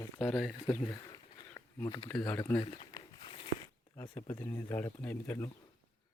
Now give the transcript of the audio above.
चारा आहे असं समजा, मोठे मोठे झाडं पण आहेत. अशा पद्धतीने झाडं पण आहे मित्रांनो.